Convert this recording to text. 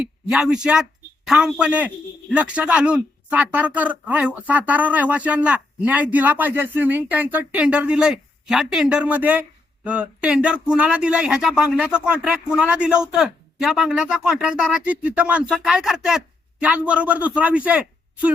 या विषयात ठामपणे लक्ष घालून सातारा रहिवाशांना न्याय दिला पाहिजे. स्विमिंग टँकचं टेंडर दिलंय, ह्या टेंडरमध्ये टेंडर कुणाला दिलंय, ह्याच्या बंगल्याचं कॉन्ट्रॅक्ट कुणाला दिलं होतं, त्या बंगल्याचा कॉन्ट्रॅक्टदाराची तिथं माणसं काय करतात? त्याचबरोबर दुसरा विषय.